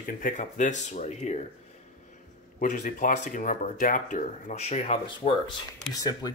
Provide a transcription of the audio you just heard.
You can pick up this right here, which is a plastic and rubber adapter, and I'll show you how this works. You simply